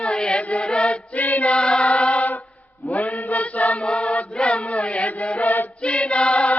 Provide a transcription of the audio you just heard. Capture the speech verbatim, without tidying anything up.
ఎదురొచ్చినా, ముందు సముద్రము ఎదురొచ్చినా.